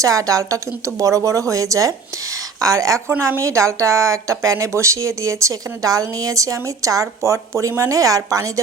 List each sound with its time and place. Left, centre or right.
0.0 s a woman's voice: right